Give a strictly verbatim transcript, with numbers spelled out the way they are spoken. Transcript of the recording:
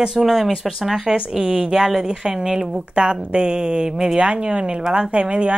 Es uno de mis personajes y ya lo dije en el book tag de medio año, en el balance de medio año.